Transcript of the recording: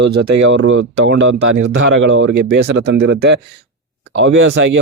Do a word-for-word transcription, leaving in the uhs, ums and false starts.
ಜೊತೆಗೆ ಅವರು ತಗೊಂಡಂಥ ನಿರ್ಧಾರಗಳು ಅವರಿಗೆ ಬೇಸರ ತಂದಿರುತ್ತೆ. ಆಬ್ವಿಯಸ್ ಆಗಿ.